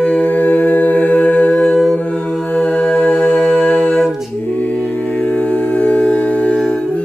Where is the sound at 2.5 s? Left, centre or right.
Left.